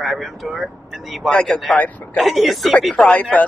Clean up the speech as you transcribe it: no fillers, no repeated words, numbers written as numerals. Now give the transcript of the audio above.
Cry room door, and then you walk in there, I go cry, and you see people quick cry in there.